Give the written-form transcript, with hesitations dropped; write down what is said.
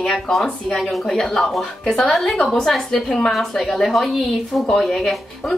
嘅，趕時間用佢一流啊！其實咧，呢個本身係 sleeping mask 嚟㗎，你可以敷過夜嘅。咁。